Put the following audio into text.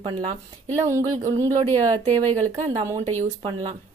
பண்ணலாம், இல்லை உங்களுடைய தேவைகளுக்கு அந்த அமௌண்ட்டை யூஸ் பண்ணலாம்.